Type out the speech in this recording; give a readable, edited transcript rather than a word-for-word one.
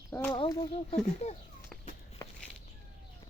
Al bakalım kapıyı da.